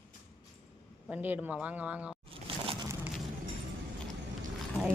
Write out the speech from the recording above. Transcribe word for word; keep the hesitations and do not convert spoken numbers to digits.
வண்டி எடுமா, வாங்க வாங்க.